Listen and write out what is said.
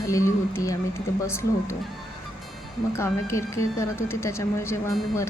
झालेली होती. आम्ही तिथे बसलो होतो. मग काव्या किरकिर करत होती, त्याच्यामुळे जेव्हा आम्ही वर.